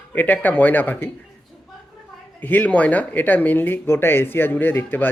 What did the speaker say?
এটা একটা ময়না পাখি, হিল ময়না। এটা মেনলি গোটা এশিয়া জুড়ে দেখতে পাওয়া।